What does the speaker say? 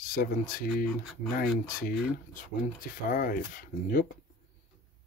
17, 19, 25. Nope.